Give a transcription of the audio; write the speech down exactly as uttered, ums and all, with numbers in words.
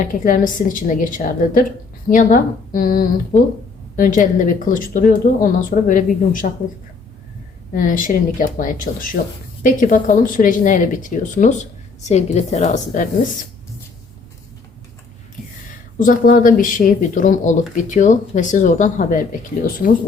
Erkeklerimiz sizin için de geçerlidir. Ya da hmm, bu önce elinde bir kılıç duruyordu. Ondan sonra böyle bir yumuşaklık, e, şirinlik yapmaya çalışıyor. Peki bakalım süreci neyle bitiriyorsunuz sevgili terazilerimiz? Uzaklarda bir şey, bir durum olup bitiyor ve siz oradan haber bekliyorsunuz.